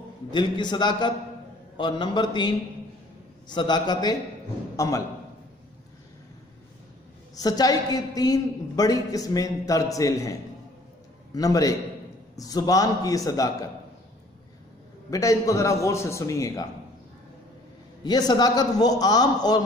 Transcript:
दिल की सदाकत और नंबर 3 सदाकत अमल। सच्चाई की 3 बड़ी किस्में दर्ज ज़ैल हैं। नंबर 1, ज़ुबान की सदाकत। बेटा इनको ज़रा गौर से सुनिएगा। ये सदाकत वो आम और